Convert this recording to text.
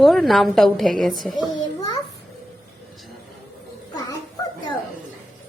ওর নামটা উঠে গেছে।